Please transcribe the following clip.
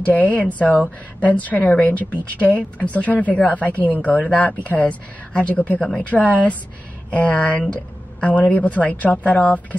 Day, and so Ben's trying to arrange a beach day. I'm still trying to figure out if I can even go to that because I have to go pick up my dress and I want to be able to like drop that off because